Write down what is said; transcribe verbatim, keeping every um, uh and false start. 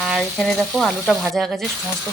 আর এখানে দেখো আলুটা ভাজা হয়ে গেছে, সমস্ত।